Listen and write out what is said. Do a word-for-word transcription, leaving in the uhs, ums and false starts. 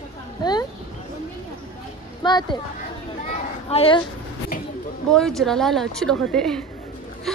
Maate. Ayee. Booyu jira, laala achi dhokatee.